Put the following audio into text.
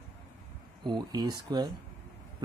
OA square.